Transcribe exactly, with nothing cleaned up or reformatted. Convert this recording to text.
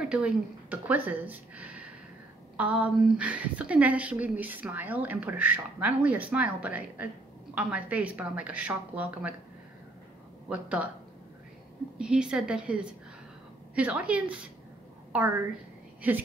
Doing the quizzes, um, something that actually made me smile and put a shock, not only a smile, but I, I on my face, but I'm like a shock look. I'm like, what the? He said that his his audience are his.